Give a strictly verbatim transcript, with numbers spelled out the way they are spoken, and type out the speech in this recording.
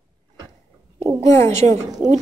وها شوف.